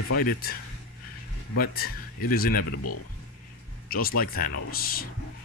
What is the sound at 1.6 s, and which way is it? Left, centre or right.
Speech, left.